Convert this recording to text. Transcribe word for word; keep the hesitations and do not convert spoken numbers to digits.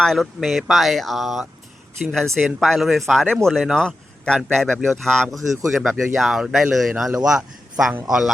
ายรถเมล์ป้ายอ่าชินคันเซ็นป้ายรถไฟฟ้าได้หมดเลยเนาะการแปลแบบเรียลไทม์ก็คือคุยกันแบบยาวๆได้เลยเนาะหรือว่าฟังออนไลน์